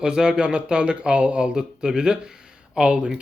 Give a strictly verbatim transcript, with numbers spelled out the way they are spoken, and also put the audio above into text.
Özel bir anahtarlık al, aldırttı biri. Aldım.